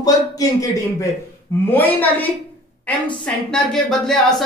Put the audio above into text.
Super king की team पे। Moin Ali M Santner के बदले आ